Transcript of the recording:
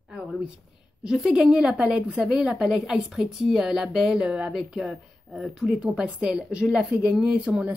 Alors oui, je fais gagner la palette, vous savez, la palette Ice Pretty, la belle, avec tous les tons pastels. Je la fais gagner sur mon